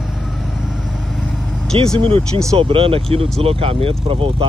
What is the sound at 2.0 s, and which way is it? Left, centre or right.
Speech, centre.